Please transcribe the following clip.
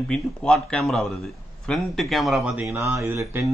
MP quad camera வருது. Front camera பார்த்தீங்கன்னா இதில் 10.